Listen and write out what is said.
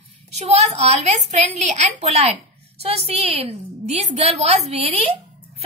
She was always friendly and polite. So see, this girl was very